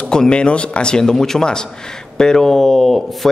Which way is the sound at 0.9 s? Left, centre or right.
Centre.